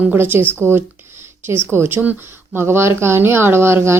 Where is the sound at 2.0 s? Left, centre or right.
Right.